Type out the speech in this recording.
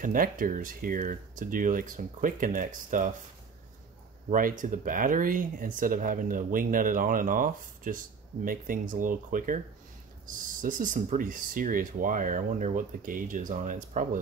Connectors here to do like some quick connect stuff right to the battery instead of having to wingnut it on and off, just make things a little quicker. So this is some pretty serious wire. I wonder what the gauge is on it. It's probably